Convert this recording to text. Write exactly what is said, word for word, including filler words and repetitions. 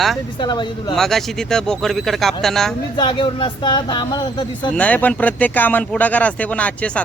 ते दिसायला पाहिजे तुला. मगाशी तिथं बोकड बिकड कापताना. तुम्ही जागेवर नसता तर आम्हाला सांगता दिसत. नाही, पण प्रत्येक कामान पुढाकार असते, पण आजचे.